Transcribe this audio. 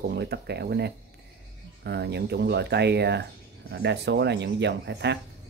Cùng với tất cả quý anh em. Những chủng loại cây đa số là những dòng khai thác.